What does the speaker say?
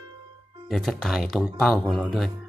เดี๋ยวจะถ่ายตรงเป้าของเราด้วย